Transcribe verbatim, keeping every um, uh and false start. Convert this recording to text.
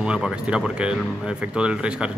Bueno para Kashtira porque el efecto del Raise Heart es.